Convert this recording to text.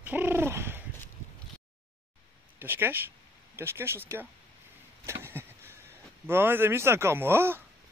Cache-cache? Cache-cache, Oscar. Bon, les amis, c'est encore moi.